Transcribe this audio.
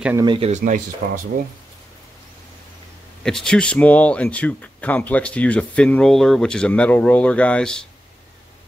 Can to make it as nice as possible. It's too small and too complex to use a fin roller, which is a metal roller, guys.